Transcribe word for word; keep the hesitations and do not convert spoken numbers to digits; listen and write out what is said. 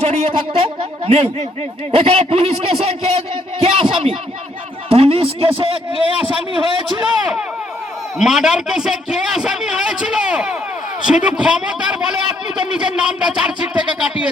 জড়িয়ে থাকতে নেই। এখানে পুলিশ কেসে কে কে আসামি? পুলিশ কেসে কে আসামি হয়েছিল? মার্ডার কেসে কে আসামি হয়েছিল? শুধু ক্ষমতার বলে আপনি তো নিজের নামটা চার্জশিট থেকে কাটিয়ে।